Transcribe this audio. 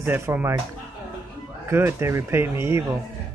That for my good they repaid me evil.